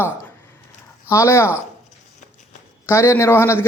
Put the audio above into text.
ఆలయ కార్యనిర్వహణాధికారి.